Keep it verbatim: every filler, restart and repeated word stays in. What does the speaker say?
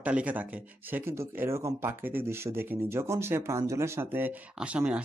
অট্টালিকা থাকে। সে কিন্তু এরকম প্রাকৃতিক দৃশ্য দেখেনি। যখন সে প্রাঞ্জলের সাথে আসামে।